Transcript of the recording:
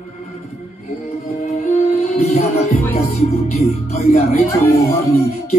बिहान एक्कासी उठे भैरा रहेछ मोहर्नी।